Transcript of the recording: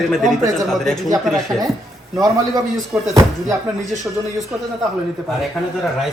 কম প্রাইসের মধ্যে যদি আপনারা এখানে নরমালি ভাবে ইউজ করতে চান, যদি আপনার নিজস্ব জন্য ইউজ করতে চান তাহলে নিতে পারেন। আর এখানে যারা রাইস।